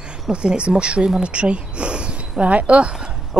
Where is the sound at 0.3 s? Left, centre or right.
Right.